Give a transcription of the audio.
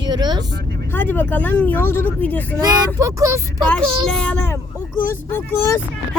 Diyoruz. Hadi bakalım yolculuk videosuna Ve pokus pokus. başlayalım. Okus pokus.